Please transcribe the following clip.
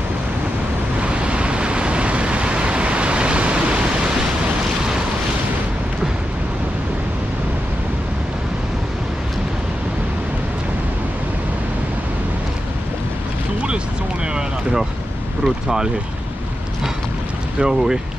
Todeszone, Alter. Ja, brutal, hey. Jawohl.